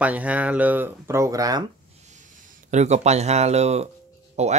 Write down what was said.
បញ្ហាលើ program ឬក៏បញ្ហាលើ OS។